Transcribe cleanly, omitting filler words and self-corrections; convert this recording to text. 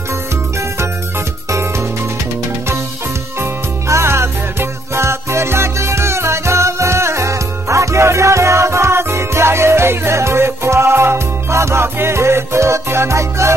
Akĩũria ũrĩa Vasiti agĩrĩire gwĩkwo, watho ũkĩhĩtũkio na.